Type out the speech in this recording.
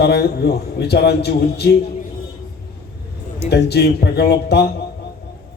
विचारांची उंची, त्यांची प्रगल्भता.